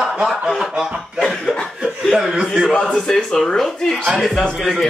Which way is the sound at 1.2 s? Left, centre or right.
Centre.